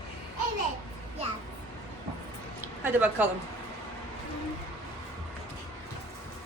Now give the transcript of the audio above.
Evet. Yap. Hadi bakalım.